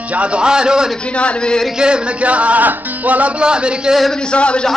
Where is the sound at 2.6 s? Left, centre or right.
Right.